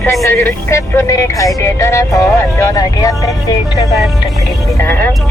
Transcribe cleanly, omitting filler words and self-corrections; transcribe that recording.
마찬가지로 스태프분의 가이드에 따라서 안전하게 한 대씩 출발 부탁드립니다.